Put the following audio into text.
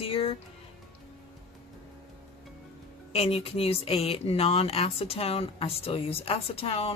And you can use a non-acetone. I still use acetone.